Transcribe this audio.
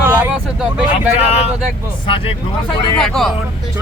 লাভ আছে তো, বেশি বাইরে দেখবো। সাজেক ভ্রমণ করে এখন।